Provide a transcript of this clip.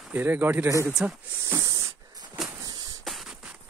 धेरै गढिरहेको छ।